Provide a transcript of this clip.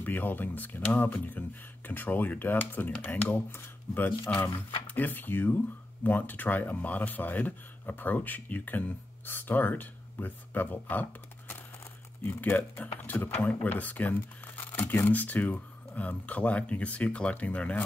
Be holding the skin up, and you can control your depth and your angle. But if you want to try a modified approach, you can start with bevel up. You get to the point where the skin begins to collect. You can see it collecting there now.